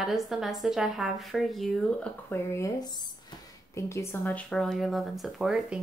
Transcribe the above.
That is the message I have for you, Aquarius. Thank you so much for all your love and support. Thank